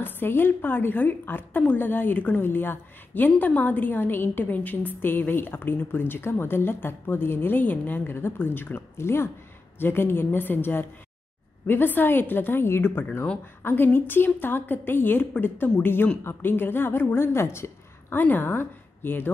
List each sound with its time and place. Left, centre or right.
0.0 s a woman's voice: left